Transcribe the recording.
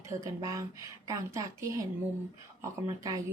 เธอกันบ้าง หลังจากที่เห็นมุมออกกำลังกาย